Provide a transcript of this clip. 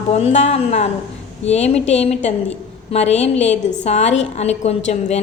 బొంద అన్నాను. ఏమిటేమిటంది. మరేం లేదు. సారీ అని కొంచెం.